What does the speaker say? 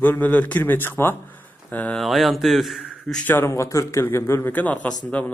Бөлмөлөр кирме чыкма. Аянты 3,5га 4 келген бөлмө экен. Аркасында.